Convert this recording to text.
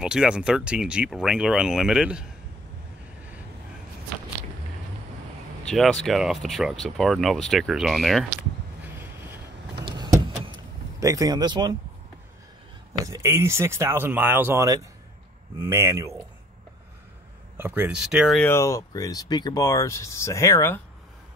2013 Jeep Wrangler Unlimited. Just got off the truck, so pardon all the stickers on there. Big thing on this one, there's 86,000 miles on it, manual. Upgraded stereo, upgraded speaker bars, Sahara.